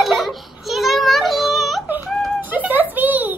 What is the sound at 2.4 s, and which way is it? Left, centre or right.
Music, right.